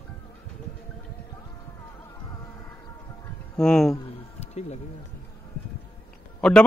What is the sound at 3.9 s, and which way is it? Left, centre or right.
Insect, left.